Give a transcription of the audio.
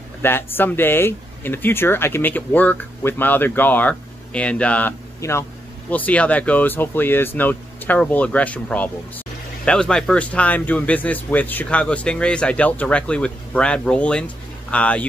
That someday in the future I can make it work with my other gar, and you know, we'll see how that goes. Hopefully there's no terrible aggression problems. That was my first time doing business with Chicago Stingrays. I dealt directly with Brad Rowland. You